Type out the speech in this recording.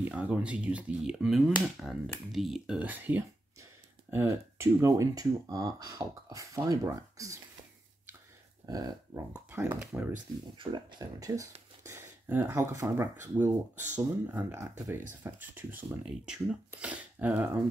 We are going to use the moon and the earth here to go into our Halqifibrax. Wrong pile. Where is the extra deck? There it is. Halqifibrax will summon and activate its effect to summon a tuner.